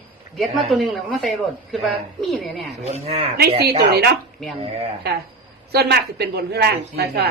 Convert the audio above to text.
เด็ดมาตัวหนึ่งแล้วมาใส่รถคือว่ามีเนี่ย 05 ในสี่ตัวนี้เนาะ แม่น เออ ค่ะ ส่วนมากจะเป็นบนหรือล่างค่ะ